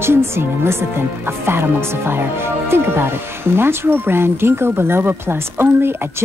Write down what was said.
Ginseng and lecithin, a fat emulsifier. Think about it. Natural brand Ginkgo Biloba Plus, only at